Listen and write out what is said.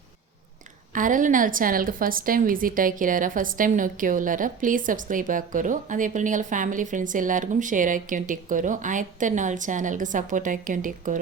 ಆರೆಲ್ಲ ನಾಲ್ ಚಾನಲ್ಗೆ first time visit ಆಕಿರಾರ, first time ನೋಕಿಯೋಲಾರ, please subscribe ಹಾಕೋರು. ಅದೇ ಪೋಲೆ ನಿಂಗಳ ಫ್ಯಾಮಿಲಿ ಫ್ರೆಂಡ್ಸ್ ಎಲ್ಲರಿಗೂ ಶೇರ್ ಹಾಕ್ಯೊಂಟಿಕ್ಕೋರು. ಆಯ್ತ ನಾಲ್ ಚಾನಲ್ಗೆ ಸಪೋರ್ಟ್ ಹಾಕ್ಯೊಂಟಿಕ್ಕೋರು.